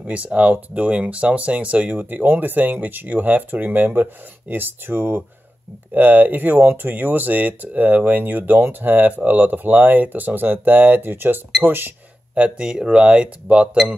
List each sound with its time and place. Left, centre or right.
0.0 s speech: right
2.0 s speech: right
12.4 s speech: right